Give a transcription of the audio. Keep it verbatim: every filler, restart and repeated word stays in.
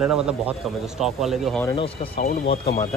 है ना, मतलब बहुत कम है। जो स्टॉक वाले जो हॉर्न है ना उसका साउंड बहुत कम आता है।